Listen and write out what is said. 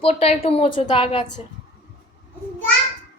উপরটা একটু মোচো, দাগ আছে।